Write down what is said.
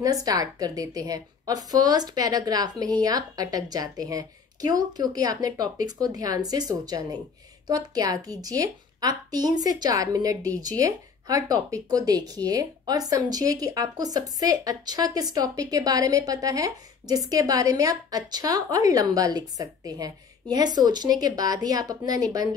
Start कर देते हैं और फर्स्ट पैराग्राफ में ही आप अटक जाते हैं। क्यों? क्योंकि आपने टॉपिक्स को ध्यान से सोचा नहीं। तो आप क्या कीजिए, आप 3 से 4 मिनट दीजिए, हर टॉपिक को देखिए और समझिए कि आपको सबसे अच्छा किस टॉपिक के बारे में पता है जिसके बारे में आप अच्छा और लंबा लिख सकते हैं। यह सोचने के बाद ही आप अपना निबंध।